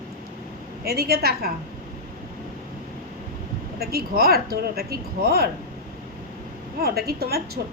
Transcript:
এদিকে তাকা। ওটা কি ঘর তোর? ওটা কি ঘর? ওটা কি তোমার ছোট্ট?